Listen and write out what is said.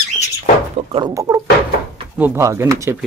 पकड़ो पकड़ो, वो भाग गया नीचे फिर।